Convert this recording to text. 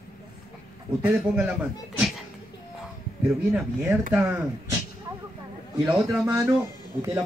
Ustedes pongan la mano, pero bien abierta. Y la otra mano, usted la